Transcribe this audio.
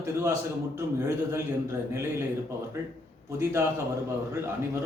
திருவாசகம் முற்றும் எழுதுதல் என்ற நிலையில இருப்பவர்கள், புதிதாக வருபவர்கள் அனைவரும்.